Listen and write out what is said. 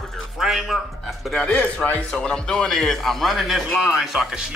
Framer. But that is right. So what I'm doing is I'm running this line so I can.